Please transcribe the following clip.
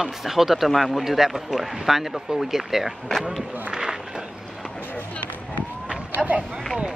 Hold up the line. We'll do that before. Find it before we get there. Okay.